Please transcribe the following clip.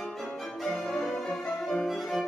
(no speech)